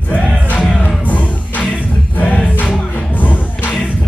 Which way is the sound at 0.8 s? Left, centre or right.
Left.